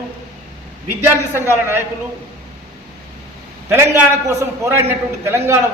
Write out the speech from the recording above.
విద్యార్థి సంఘాల నాయకులు, తెలంగాణ కోసం పోరాడినటువంటి తెలంగాణ.